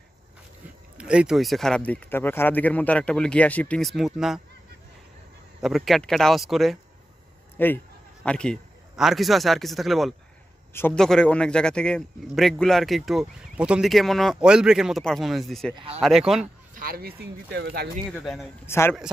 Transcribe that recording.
এই তো হইছে খারাপ দিক। তারপর খারাপ দিকের মধ্যে আর একটা বলি, gear shifting smooth না, তারপর ক্যাট ক্যাট আওয়াজ করে, এই আর কি। আর কিছু আছে? আর কিছু থাকলে বল। শব্দ করে অনেক জায়গা থেকে, ব্রেকগুলো আর কি একটু প্রথম দিকে মনে অয়েল ব্রেকের মতো পারফরমেন্স দিছে, আর এখন সার্ভিসিং দিতে হবে, সার্ভিসিং দিতে দেয় নাই।